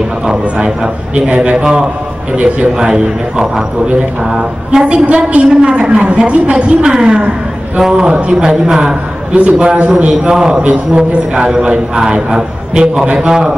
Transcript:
บางกอกหัวไซครับยังไงแม็กก็เป็นเด็กเชียงใหม่แม็กขอฝากตัวด้วยนะครับ และซิงเกิลนี้มันมาจากไหนคะที่ไปที่มา ก็ที่ไปที่มารู้สึกว่าช่วงนี้ก็เป็นช่วงเทศกาลวันวาเลนไทน์ครับเพลงของแม็กก็